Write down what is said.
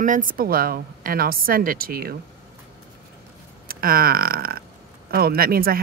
Comments below and I'll send it to you. Oh, that means I